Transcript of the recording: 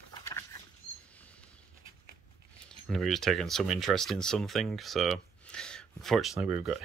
And we've taken some interest in something, so unfortunately we've got